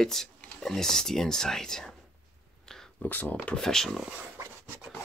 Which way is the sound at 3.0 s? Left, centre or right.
Left.